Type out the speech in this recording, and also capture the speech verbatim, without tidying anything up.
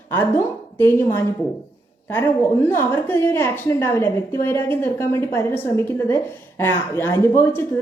അതും തേഞ്ഞു മാഞ്ഞു പോകും. കാരണം ഒന്നും അവർക്കെതിരെ ഒരു ആക്ഷൻ ഉണ്ടാവില്ല. വ്യക്തിവൈരാഗ്യം തീർക്കാൻ വേണ്ടി പലരും ശ്രമിക്കുന്നത് അനുഭവിച്ച്.